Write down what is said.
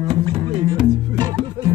Играть.